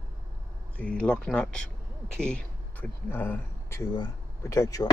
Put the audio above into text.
The lock nut key to protect your